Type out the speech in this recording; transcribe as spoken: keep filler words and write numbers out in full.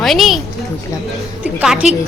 হয়নি? ঢুকলাম। তুই কাঠি।